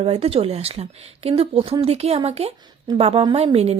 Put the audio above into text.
বাড়িতে চলে আসলাম। কিন্তু প্রথম দিকেই আমাকে বাবা মায় মেনে।